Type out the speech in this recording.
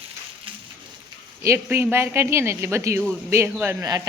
એક ભીં બહાર કાઢીએ ને એટલે બધી બે હવાનું.